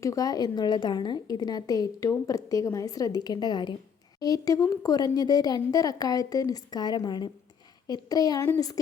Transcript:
എന്നുള്ളതാണ് ഇതിനകത്ത് ഏറ്റവും പ്രത്യേകമായി ശ്രദ്ധിക്കേണ്ട കാര്യം. ഏറ്റവും കുറഞ്ഞത് 2 റക്അത്ത് നിസ്കാരമാണ്. എത്രയാണ്